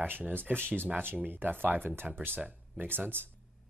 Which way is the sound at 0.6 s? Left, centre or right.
Left.